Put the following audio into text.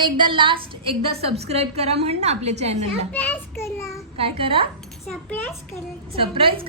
एकदा लास्ट एकदा सबस्क्राईब करा म्हण ना आपल्या चॅनलला. काय करा? सरप्राईज.